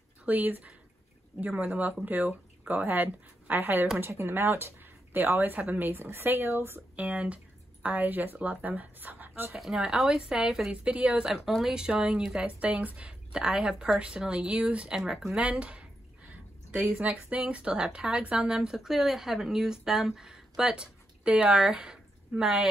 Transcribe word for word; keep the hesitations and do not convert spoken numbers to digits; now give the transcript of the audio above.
Please, you're more than welcome to. Go ahead. I highly recommend checking them out. They always have amazing sales, and I just love them so much. Okay, now I always say for these videos, I'm only showing you guys things that I have personally used and recommend. These next things still have tags on them, so clearly I haven't used them, but they are my